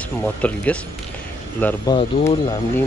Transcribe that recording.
معطر الجسم. الأربعة دول عاملين.